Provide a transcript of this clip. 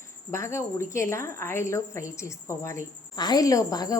బాగా ఉడికేలా ఆయిల్లో ఫ్రై చేసుకోవాలి. ఆయిల్లో బాగా